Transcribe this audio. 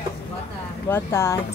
Boa tarde. Boa tarde.